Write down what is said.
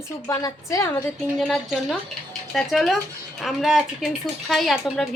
Soup বানাচ্ছে আমাদের তিনজনের জন্য। তা চলো আমরা চিকেন স্যুপ খাই আর তোমরা।